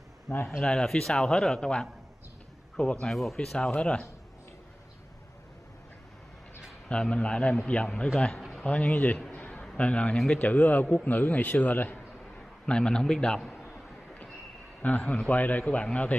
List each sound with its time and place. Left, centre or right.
0.3 s speech: left
0.6 s a man's voice: centre
3.1 s speech: centre
3.5 s a man's voice: centre
6.9 s a man's voice: centre
9.3 s a sound: left
9.6 s a man's voice: centre
12.4 s a man's voice: centre
14.8 s a man's voice: left